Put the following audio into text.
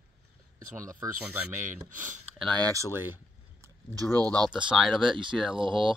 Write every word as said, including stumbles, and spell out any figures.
It's one of the first ones I made, and I actually drilled out the side of it. You see that little hole?